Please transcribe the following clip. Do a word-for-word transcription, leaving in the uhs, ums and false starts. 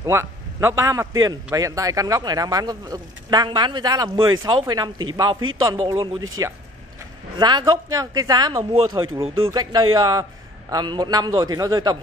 Đúng không ạ? Nó ba mặt tiền và hiện tại căn góc này đang bán đang bán với giá là mười sáu phẩy năm tỷ, bao phí toàn bộ luôn cô chú chị ạ. Giá gốc nhá, cái giá mà mua thời chủ đầu tư cách đây uh, uh, một năm rồi thì nó rơi tầm.